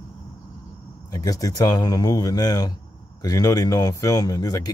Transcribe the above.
I guess they telling him to move it now, because you know they know I'm filming. He's like,